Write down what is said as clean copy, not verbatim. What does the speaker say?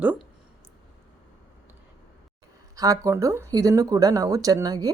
ಹಾಕ್ಕೊಂಡು ಇದನ್ನು ಕೂಡ ನಾವು ಚೆನ್ನಾಗಿ.